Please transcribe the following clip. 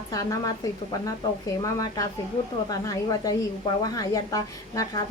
Nāgānamāsi supaṇṇato khemamakāsi buddho, saṇhāhi vācāhi upavhayantā nāgā